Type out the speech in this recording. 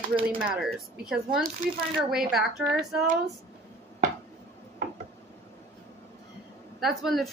Really matters, because once we find our way back to ourselves, that's when the